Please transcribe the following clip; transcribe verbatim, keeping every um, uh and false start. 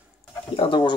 Ja dołożę.